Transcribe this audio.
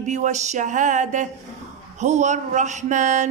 والشهادة هو الرحمن.